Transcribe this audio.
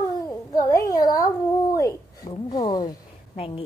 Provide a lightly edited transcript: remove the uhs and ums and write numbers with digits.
Cậu bé nhỏ đó vui. Đúng rồi, mẹ nghĩ.